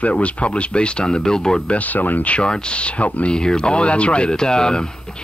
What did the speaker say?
That was published based on the Billboard best-selling charts. Help me here, Bill. Oh, that's right.